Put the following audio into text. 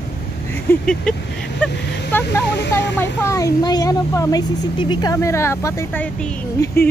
Pag nahuli tayo, may fine, may ano pa, may CCTV camera, patay tayo ting.